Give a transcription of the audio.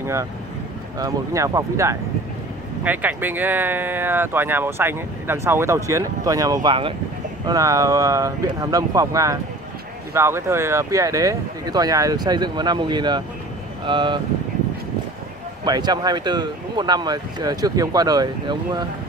Một cái nhà khoa học vĩ đại. Ngay cạnh bên cái tòa nhà màu xanh ấy, đằng sau cái tàu chiến ấy, tòa nhà màu vàng ấy, đó là Viện Hàn lâm Khoa học Nga. Thì vào cái thời Pi Đại Đế thì cái tòa nhà này được xây dựng vào năm 1724, đúng một năm mà trước khi ông qua đời thì ông.